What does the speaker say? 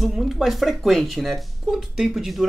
Muito mais frequente, né? Quanto tempo de duração?